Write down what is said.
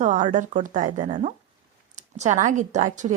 So order ಕೊಡ್ತಾ ಇದ್ದೆ ನಾನು. ಚೆನ್ನಾಗಿತ್ತು ಆ್ಯಕ್ಚುಲಿ.